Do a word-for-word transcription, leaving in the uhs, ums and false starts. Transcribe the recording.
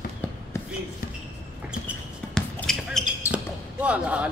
Wala.